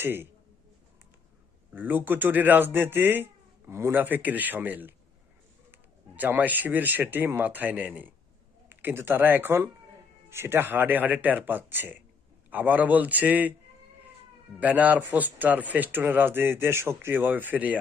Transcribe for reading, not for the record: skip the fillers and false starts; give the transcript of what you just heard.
লুকোচুরি রাজনীতি মুনাফিকের সামিল। জামায়াত শিবির সেটি মাথায় নেয়নি, কিন্তু তারা এখন সেটা হাড়ে হাড়ে টের পাচ্ছে। আবারও বলছি, ব্যানার, পোস্টার, ফেস্টুনের রাজনীতিতে সক্রিয়ভাবে ফিরে।